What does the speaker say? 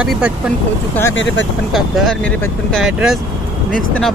अभी बचपन खो चुका है, मेरे बचपन का घर, मेरे बचपन का एड्रेस निस्तना।